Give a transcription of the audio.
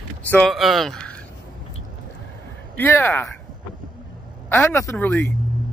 So, yeah, I have nothing really.